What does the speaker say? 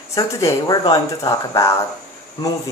So today we're going to talk about moving.